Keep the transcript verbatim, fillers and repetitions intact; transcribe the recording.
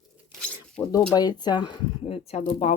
Подобається ця добавка.